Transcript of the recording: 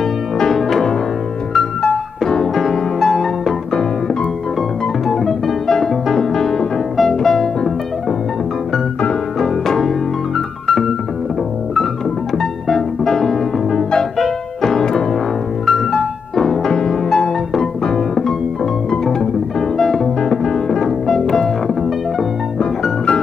(no speech)